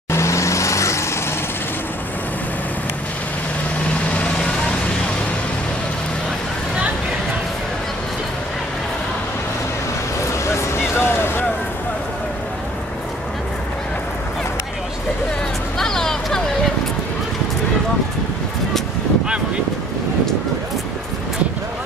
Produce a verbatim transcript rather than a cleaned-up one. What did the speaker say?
Ajmo, vi.